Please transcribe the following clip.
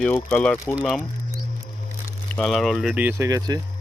এও কালারফুল আম, colour already এসে গেছে।